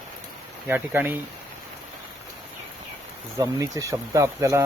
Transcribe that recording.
या ठिकाणी जमिनीचे शब्द आपल्याला.